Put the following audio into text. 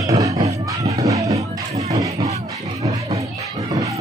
(no speech)